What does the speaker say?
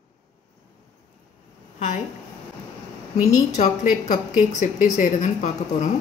Hi, mini chocolate cup cakes எப்படி செய்கிறதுன்னு பார்க்க போகிறோம்.